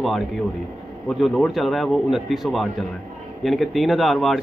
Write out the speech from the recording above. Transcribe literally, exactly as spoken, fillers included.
वाट की हो रही है और जो लोड चल रहा है वो उनतीस सौ वाट चल रहा है, यानी कि तीन हज़ार वाट।